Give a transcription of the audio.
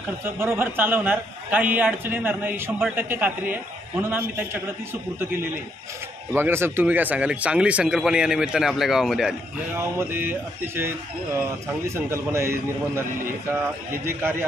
खर्च बरोबर चालवणार, काही अडचण येणार नाही, 100% खात्री आहे. म्हणून आम्ही त्यांच्याकडे ती सुपूर्त केलेली आहे. बांगडे साहेब, तुम्ही काय सांगाल? एक चांगली संकल्पना या निमित्ताने आपल्या गावामध्ये आली. या गावामध्ये अतिशय चांगली संकल्पना आहे निर्माण झालेली आहे का हे जे कार्य.